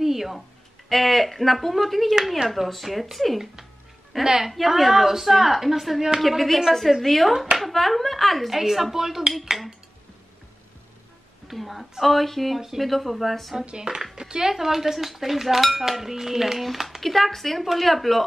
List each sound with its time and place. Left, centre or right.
0.0 s a sound: centre
0.8 s speech: centre
4.2 s dishes: centre
4.5 s speech: centre
6.2 s speech: centre
9.5 s dishes: centre
11.4 s a woman's voice: centre
13.7 s speech: right
14.1 s dishes: centre
16.6 s speech: centre